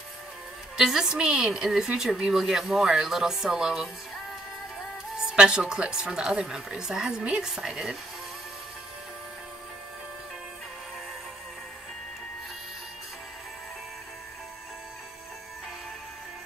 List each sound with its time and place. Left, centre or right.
0.7 s a woman's voice: centre
5.1 s a woman's voice: centre